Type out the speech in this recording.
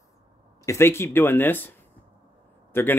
If they keep doing this, they're going